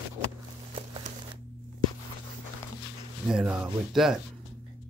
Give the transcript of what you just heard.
And with that,